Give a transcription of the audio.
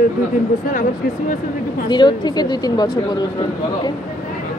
2-3 বছর, আবার কিছু আছে যে 0 থেকে 2-3 বছর পর্যন্ত। ওকে।